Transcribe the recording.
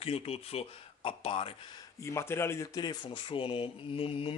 Tozzo appare. I materiali del telefono sono, non